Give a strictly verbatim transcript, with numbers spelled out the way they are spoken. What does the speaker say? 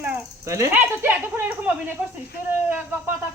তাহলে এই তো তুই এতক্ষণ এরকম অভিনয় করছিস, তোর আহ, কথা।